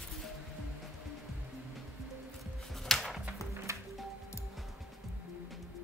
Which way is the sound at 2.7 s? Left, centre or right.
Centre.